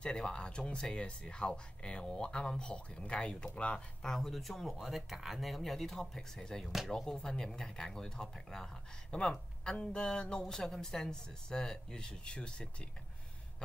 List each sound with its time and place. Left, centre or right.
0.0 s speech: centre
4.0 s speech: centre